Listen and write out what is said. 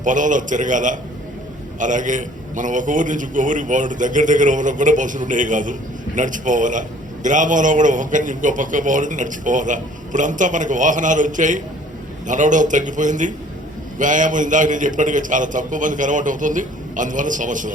పొలంలో తిరగాల. అలాగే మనం ఒక ఊరి నుంచి ఇంకో ఊరికి పోవాలంటే దగ్గర దగ్గర ఊరికి కూడా బస్సులు ఉండేవి కాదు, నడిచిపోవాలా. గ్రామంలో కూడా ఒకరి నుంచి ఇంకో పక్క పోవాలంటే నడిచిపోవాలా. ఇప్పుడంతా మనకు వాహనాలు వచ్చాయి, నడవడం తగ్గిపోయింది. వ్యాయామం ఇందాక నేను చెప్పినట్టుగా చాలా తక్కువ మందికి అలవాటు అవుతుంది. అందువల్ల సమస్యలు.